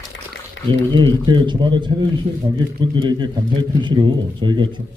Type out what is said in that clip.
네, 오늘 이렇게 주말에 찾아주신 관객분들에게 감사의 표시로 저희가.